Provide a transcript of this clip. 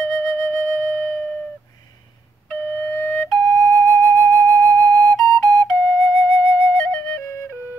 (no speech)